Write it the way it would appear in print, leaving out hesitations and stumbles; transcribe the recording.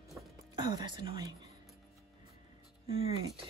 Oh, that's annoying. All right.